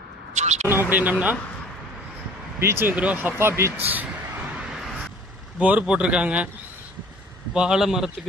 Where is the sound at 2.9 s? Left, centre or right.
Centre.